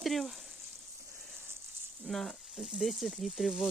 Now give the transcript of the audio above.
На 10 літрів води.